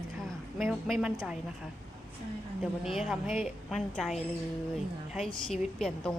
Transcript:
ค่ะ ไม่มั่นใจนะคะ ใช่ค่ะ เดี๋ยววันนี้จะทำให้มั่นใจเลย ให้ชีวิตเปลี่ยนตรง